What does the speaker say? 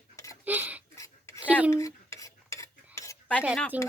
กิน ไปพี่น้อง แซ่บจริง